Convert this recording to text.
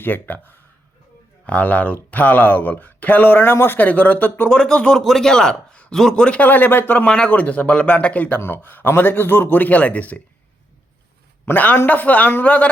একটা হালার থালা অগল খেলোয়াড় না মস্কারি করে তো তোর ঘরে কেউ জোর করে খেলার, জোর করে খেলাইলে ভাই তোরা মানা করে দিয়েছে, বলে ভাই আন্ডা খেলতাম না, আমাদেরকে জোর করে খেলাই দিয়েছে। মানে আন্ডা আমরা যারা।